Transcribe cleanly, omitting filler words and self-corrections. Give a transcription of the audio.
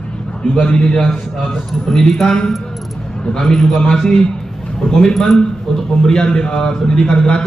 Juga di Dinas Pendidikan, kami juga masih berkomitmen untuk pemberian pendidikan gratis.